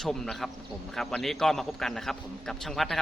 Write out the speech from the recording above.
ชมนะครับผมนะครับวันนี้ก็มาพบกันนะครับผมกับช่างพัดนะครับ